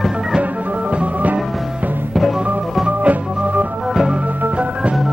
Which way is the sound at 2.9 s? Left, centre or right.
Right.